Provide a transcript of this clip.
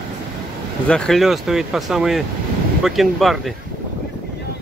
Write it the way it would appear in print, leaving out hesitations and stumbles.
Захлестывает по самые бакенбарды.